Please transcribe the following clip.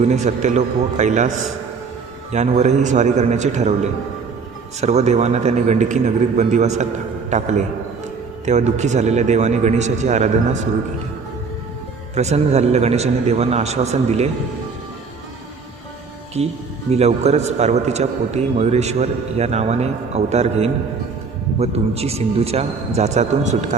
सिंधूने सत्यलोक व कैलास यांवरही स्वारी करण्याचे ठरवले. सर्व देवांना त्याने गंडकी नगरीत बंदिवासात टाकले. तेव्हा दुःखी झालेल्या देवाने गणेशाची आराधना सुरू केली. प्रसन्न झालेल्या गणेशाने देवांना आश्वासन दिले की मी लवकरच पार्वतीच्या पोटी मयुरेश्वर या नावाने अवतार घेईन व तुमची सिंधूच्या जाचातून सुटका.